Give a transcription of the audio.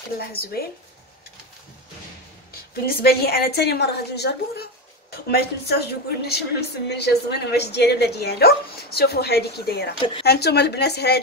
الله زوين. بالنسبة لي أنا ثاني مرة غادي نجربوها، وما تنساوش تقولوا لنا شنو المسمن جا زوين واش ديالي ولا ديالو. شوفوا هذه كي دايرة هانتوما البنات هذه.